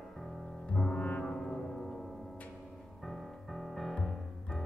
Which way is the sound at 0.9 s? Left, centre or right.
Left.